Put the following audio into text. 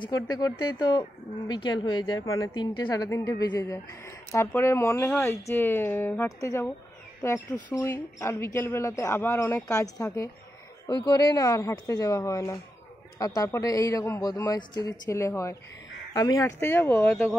করতে করতেই তো বিকেল হয়ে যায়, মানে 3টে 3:30 বেজে যায়। তারপরে মনে হয় যে হাঁটতে যাব, তো একটু শুই, আর বিকেলবেলাতে আবার অনেক কাজ থাকে, ওই করে না আর হাঁটতে যাওয়া হয় না। আর তারপরে এই রকম বদমাইশ যদি ছেলে হয়, আমি হাঁটতে যাব হয়তো।